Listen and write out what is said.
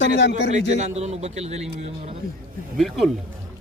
जानकर विजय आंदोलन उभं केलं जाईल EVM. बिलकुल.